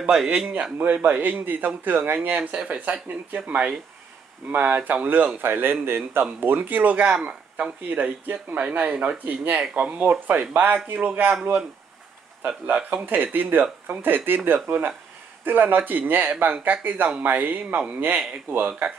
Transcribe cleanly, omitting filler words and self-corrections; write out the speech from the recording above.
17 inch ạ, 17 inch thì thông thường anh em sẽ phải xách những chiếc máy mà trọng lượng phải lên đến tầm 4 kg ạ. Trong khi đấy chiếc máy này nó chỉ nhẹ có 1,3 kg luôn. Thật là không thể tin được, không thể tin được luôn ạ. Tức là nó chỉ nhẹ bằng các cái dòng máy mỏng nhẹ của các